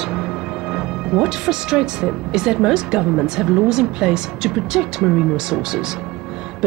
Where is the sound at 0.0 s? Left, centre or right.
Centre.